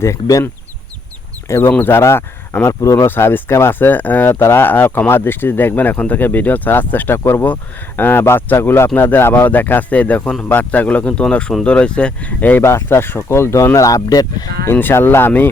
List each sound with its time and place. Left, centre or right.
1.5 s speech: left
3.1 s speech: left; by 12.3 s centre
12.4 s speech: left
12.6 s speech: left
13.7 s speech: left
14.7 s speech: left